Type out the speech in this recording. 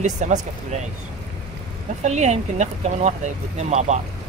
لسه ماسكه في العيش، نخليها يمكن ناخد كمان واحدة يبقوا اتنين مع بعض.